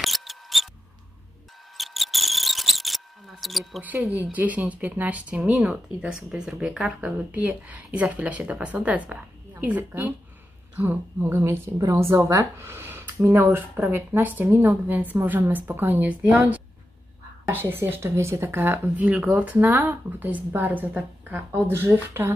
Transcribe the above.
Ona sobie posiedzi 10-15 minut, idę sobie zrobię kawkę, wypiję i za chwilę się do Was odezwę. I mogę mieć brązowe. Minęło już prawie 15 minut, więc możemy spokojnie zdjąć. Twarz jest jeszcze, wiecie, taka wilgotna, bo to jest bardzo taka odżywcza.